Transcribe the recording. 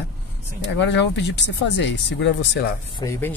Sim. E agora já vou pedir para você fazer aí. Segura você lá, freio bem.